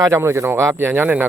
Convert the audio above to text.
အဲကြောင့်မလို့ကျွန်တော်ကပြန်ကြတဲ့